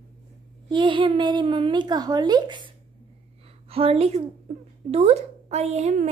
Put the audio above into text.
ये है मेरी मम्मी का हॉर्लिक्स दूध और ये है।